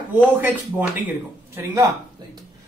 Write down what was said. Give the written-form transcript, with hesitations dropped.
OH bonding இருக்கும். சரிங்களா? Right.